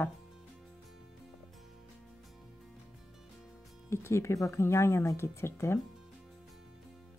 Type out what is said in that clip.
İki ipi bakın yan yana getirdim.